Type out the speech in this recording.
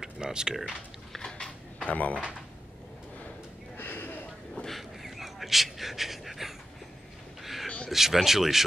Not scared. Hi, Mama. Eventually she'll.